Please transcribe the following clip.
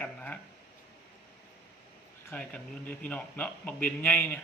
กันนะฮะ คล้ายกันอยู่เด้อพี่น้องเนาะบักเบนใหญ่เนี่ย